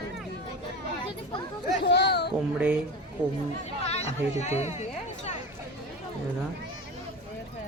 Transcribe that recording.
कोंबडे कोंब आहे तिथे. हे बघा.